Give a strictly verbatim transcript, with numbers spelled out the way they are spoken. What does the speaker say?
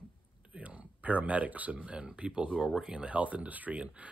you know, paramedics and, and people who are working in the health industry and